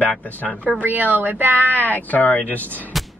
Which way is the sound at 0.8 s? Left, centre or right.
Right.